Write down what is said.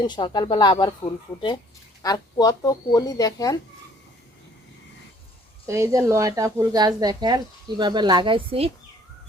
সকালবেলা আবার ফুল ফুটে। আর কত কলি দেখেন। তো এই যে 9টা ফুল গাছ দেখেন কিভাবে লাগাইছি।